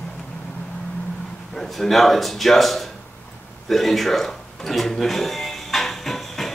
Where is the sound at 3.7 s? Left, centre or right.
Centre.